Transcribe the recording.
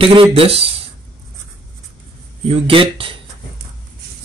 Integrate this, you get